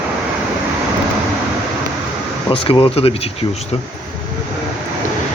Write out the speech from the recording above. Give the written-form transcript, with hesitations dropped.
Baskı balata da bitik diyor usta.